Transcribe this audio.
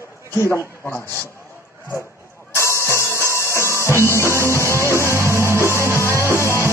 Kiilam walaasha.